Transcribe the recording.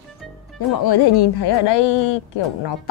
Nhưng mọi người có thể nhìn thấy ở đây kiểu nó.